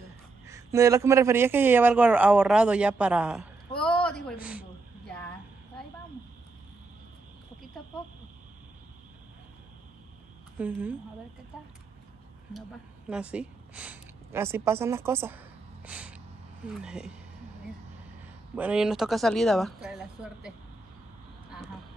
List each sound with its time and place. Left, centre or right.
0.5 s a man's voice: centre
10.6 s speech: centre
13.1 s speech: centre
18.5 s speech: centre